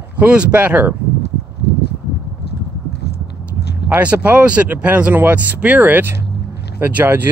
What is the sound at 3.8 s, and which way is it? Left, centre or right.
Speech, centre.